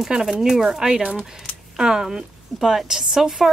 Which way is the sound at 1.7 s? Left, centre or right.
Centre.